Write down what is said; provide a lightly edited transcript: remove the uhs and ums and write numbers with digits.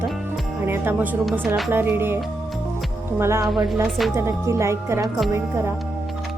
आणि आता मशरूम मसाला आपला रेडी आहे. तुम्हाला आवडला असेल तर नक्की लाईक करा, कमेंट करा.